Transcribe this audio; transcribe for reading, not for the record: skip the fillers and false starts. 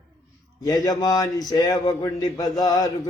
యజమాని సేవకుండి బజారుకు.